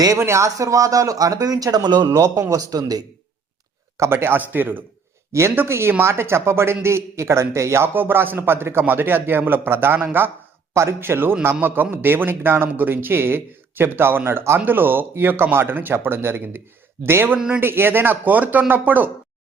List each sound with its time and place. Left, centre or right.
0.0 s speech: right
3.9 s a man's voice: right
5.3 s a woman's voice: right